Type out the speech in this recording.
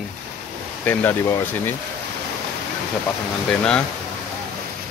Tenda di bawah sini, bisa pasang antena.